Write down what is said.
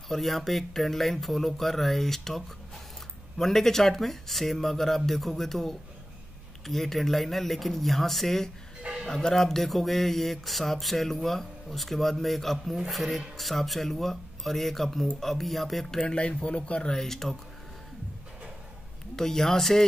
और यहाँ पे एक trend line follow कर रहा है stock. One day के चार्ट में सेम अगर आप देखोगे तो ये ट्रेंड लाइन है, लेकिन यहाँ से अगर आप देखोगे ये एक साफ सेल हुआ, उसके बाद में एक अप मूव, फिर एक साफ सेल हुआ और एक अप मूव। अभी यहाँ पे एक trend line follow कर रहा है स्टॉक। तो यहाँ से